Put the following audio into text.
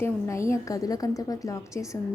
ఉన్నాయి. ఆ గదులకంతా కూడా లాక్ చేసి ఉంది.